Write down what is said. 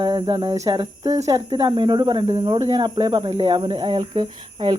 എന്താണ് ശരത്തിന്റെ അമ്മേനോട് പറയുന്നുണ്ട്, നിങ്ങളോട് ഞാൻ അപ്ലൈ പറഞ്ഞില്ലേ, അയാൾക്ക്.